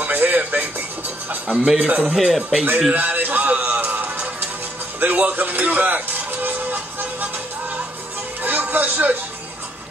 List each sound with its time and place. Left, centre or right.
0.0 s music: right
1.5 s a man's voice: centre
2.1 s speech: centre
2.9 s music: right
8.4 s music: right